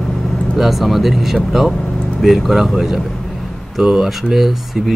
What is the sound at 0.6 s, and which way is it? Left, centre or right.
Speech, centre.